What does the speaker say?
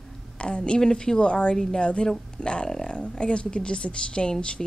And even if people already know, they don't, I don't know. I guess we could just exchange feelings.